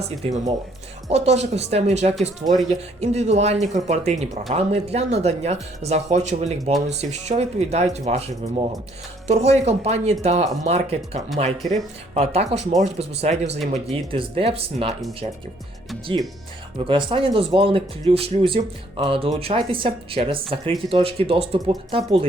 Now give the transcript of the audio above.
Йтиме мова. Отож, екосистема Injective створює індивідуальні корпоративні програми для надання заохочувальних бонусів, що відповідають вашим вимогам. Торгові компанії та маркет-мейкери також можуть безпосередньо взаємодіяти з DEPS на Injective. D. Використання дозволених шлюзів: долучайтеся через закриті точки доступу та пули.